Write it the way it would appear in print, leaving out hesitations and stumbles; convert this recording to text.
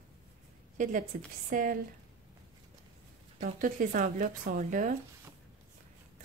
Il y a de la petite ficelle. Donc, toutes les enveloppes sont là.